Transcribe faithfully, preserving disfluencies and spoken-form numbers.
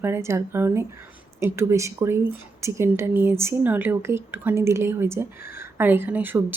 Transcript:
পারে, যার কারণে একটু বেশি করেই চিকেনটা নিয়েছি, নাহলে ওকে একটুখানি দিলেই হয়ে যায়। আর এখানে সবজি।